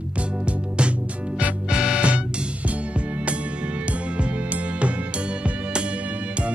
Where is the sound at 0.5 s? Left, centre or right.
Right.